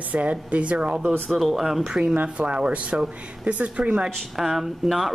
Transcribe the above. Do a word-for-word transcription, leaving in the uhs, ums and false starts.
Said, these are all those little um, Prima flowers. So this is pretty much um, not